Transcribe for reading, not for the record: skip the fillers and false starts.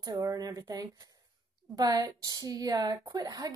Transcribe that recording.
to her and everything. But she quit hugging.